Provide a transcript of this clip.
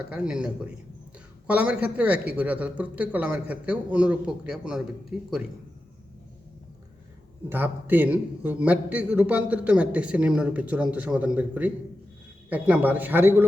আকার নির্ণয় করি। কলামের ক্ষেত্রেও একই করি, অর্থাৎ প্রত্যেক কলামের ক্ষেত্রেও অনুরূপ প্রক্রিয়া পুনরাবৃত্তি করি। ধাপ 3, রূপান্তরিত ম্যাট্রিক্সের নিম্নরূপে চূড়ান্ত সমাধান বের করি। 1 নাম্বার, সারিগুলো।